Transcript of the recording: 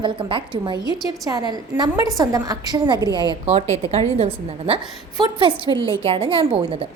Welcome back to my YouTube channel. നമ്മുടെ സ്വന്തം അക്ഷരനഗരിയായ കോട്ടയത്ത് കഴിഞ്ഞ ദിവസം നടന്ന ഫുഡ് ഫെസ്റ്റിവലിലേക്കാണ് ഞാൻ പോകുന്നത്.